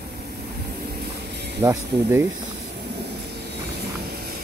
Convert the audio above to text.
Last 2 days.